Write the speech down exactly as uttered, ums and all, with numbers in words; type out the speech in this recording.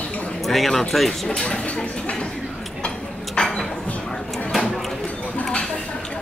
It ain't got no taste.